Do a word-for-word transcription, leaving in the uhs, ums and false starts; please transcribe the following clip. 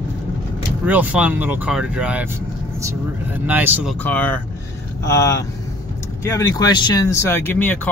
Real fun little car to drive. It's a, a nice little car. Uh, if you have any questions, uh, give me a call.